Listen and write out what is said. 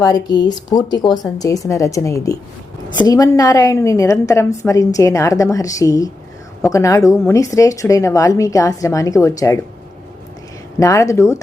వారికి స్ఫూర్తి కోసం చేసిన రచన ఇది. శ్రీమన్నారాయణుని నిరంతరం స్మరించే నారద మహర్షి ఒకనాడు మునిశ్రేష్ఠుడైన వాల్మీకి ఆశ్రమానికి వచ్చాడు. నారదుడు